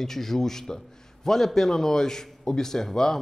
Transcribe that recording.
Justa. Vale a pena nós observarmos.